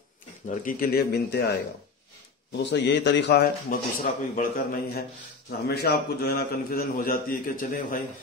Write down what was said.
लड़की के लिए बिनते आएगा। तो दोस्तों यही तरीका है, बस दूसरा कोई बढ़कर नहीं है। तो हमेशा आपको जो है ना कन्फ्यूजन हो जाती है कि चले भाई।